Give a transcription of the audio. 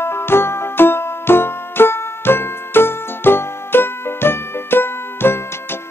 (no speech)